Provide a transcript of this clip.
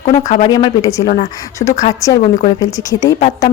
কোনো খাবারই আমার পেটে ছিল না, শুধু খাচ্ছি আর বমি করে ফেলছি, খেতেই পারতাম।